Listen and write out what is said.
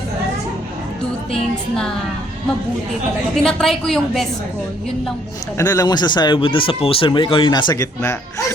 Do things na mabuti talaga. Tinatry ko yung best ko. Yun lang po talaga. Ano lang masasabi mo doon sa poster mo, ikaw yung nasa gitna?